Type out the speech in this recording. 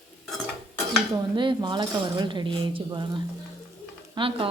இப்போ வந்து வாழைக்காய் வறுவல் ரெடி ஆயிடுச்சு பாருங்கள். ஆனால்.